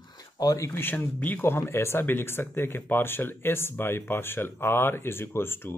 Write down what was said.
और equation B को हम ऐसा भी लिख सकते हैं कि partial S by partial r is equals to।